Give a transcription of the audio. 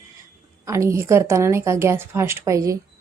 आणि हे करताना नाही का गॅस फास्ट पाहिजे.